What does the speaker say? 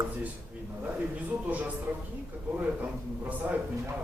Вот здесь вот видно, да, и внизу тоже островки, которые там бросают меня.